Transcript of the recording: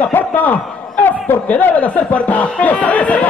Puerta es porque debe de ser puerta. Y esta vez.